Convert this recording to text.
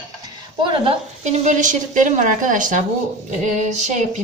Bu arada benim böyle şeritlerim var arkadaşlar. Bu şey yapayım.